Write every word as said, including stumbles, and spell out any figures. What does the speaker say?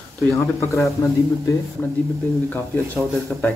तो यहाँ पे पक रहा है अपना दिव्य पे, अपना दिव्य पे जो कि काफ़ी अच्छा होता है इसका पैक।